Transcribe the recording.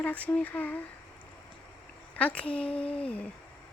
รักใช่ไหมคะ โอเค